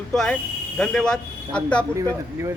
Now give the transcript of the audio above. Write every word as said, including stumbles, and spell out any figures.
बोलतो आहे. धन्यवाद. आत्तापुरतं. निवेदन.